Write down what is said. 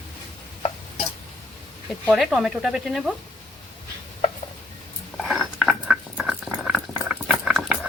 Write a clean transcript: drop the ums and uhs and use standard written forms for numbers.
এরপরে টমেটোটা বেটে নেব।